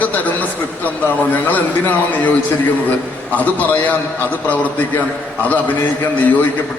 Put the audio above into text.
തരുന്ന സ്ക്രിപ്റ്റ് എന്താണോ, ഞങ്ങൾ എന്തിനാണോ നിയോഗിച്ചിരിക്കുന്നത്, അത് പറയാൻ, അത് പ്രവർത്തിക്കാൻ, അത് അഭിനയിക്കാൻ നിയോഗിക്കപ്പെട്ട.